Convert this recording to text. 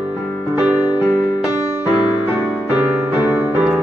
(no speech)